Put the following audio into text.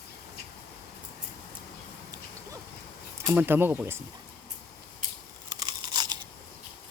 한번 더 먹어보겠습니다.